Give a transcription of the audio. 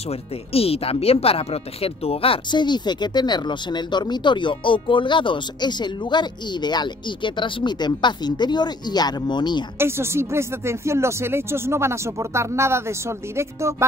Suerte. Y también para proteger tu hogar. Se dice que tenerlos en el dormitorio o colgados es el lugar ideal y que transmiten paz interior y armonía. Eso sí, presta atención, los helechos no van a soportar nada de sol directo,